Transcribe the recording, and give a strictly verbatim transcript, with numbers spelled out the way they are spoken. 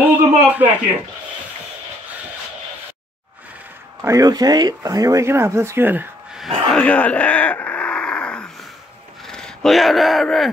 Pull the mop back in. Are you okay? Oh, you're waking up. That's good. Oh, God. Ah, ah. Look out. Ah, ah.